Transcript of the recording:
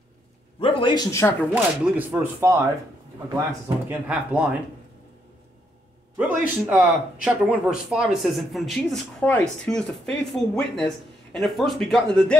Revelation chapter 1, I believe it's verse 5. Get my glasses on again, half blind. Revelation chapter 1, verse 5, it says, "And from Jesus Christ, who is the faithful witness and the first begotten of the dead."